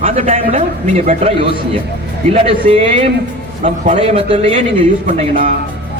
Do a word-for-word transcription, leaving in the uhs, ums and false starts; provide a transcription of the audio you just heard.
அந்த டைம்ல நீங்க பெட்டரா யோசிங்க. இல்லாட்டி சேம் நம்ம பழைய மெத்தட்லயே நீங்க யூஸ் பண்ணீங்கன்னா.